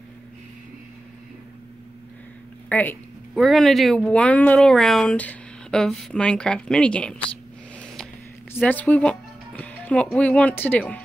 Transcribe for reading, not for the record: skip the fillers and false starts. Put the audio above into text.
Alright, we're gonna do one little round of Minecraft minigames. Because that's what we want to do.